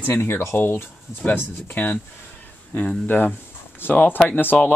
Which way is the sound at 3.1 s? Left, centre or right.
Left.